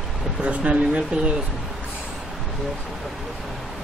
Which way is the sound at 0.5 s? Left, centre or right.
Right.